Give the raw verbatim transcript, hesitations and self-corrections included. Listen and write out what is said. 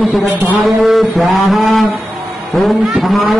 श्रद्धाय स्वाहा। ओम क्षमाय।